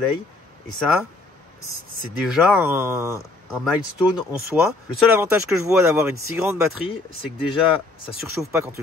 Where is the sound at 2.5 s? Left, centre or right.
Centre.